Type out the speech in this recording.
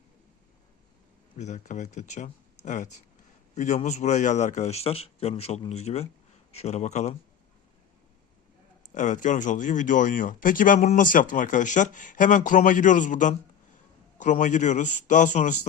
Bir dakika bekleteceğim. Evet. Videomuz buraya geldi arkadaşlar. Görmüş olduğunuz gibi. Şöyle bakalım. Evet, görmüş olduğunuz gibi video oynuyor. Peki ben bunu nasıl yaptım arkadaşlar? Hemen Chrome'a giriyoruz buradan. Chrome'a giriyoruz. Daha sonrasında